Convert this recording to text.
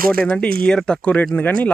ఇంకోటి ఏంటంటే ఈ ఇయర్ తక్కువ రేట్ ఉంది కానీ.